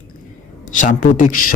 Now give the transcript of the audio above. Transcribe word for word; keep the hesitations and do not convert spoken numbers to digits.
সাম্প্রতিক।